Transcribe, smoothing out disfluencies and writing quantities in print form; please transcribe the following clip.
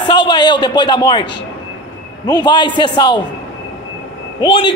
Salva eu depois da morte. Não vai ser salvo. O único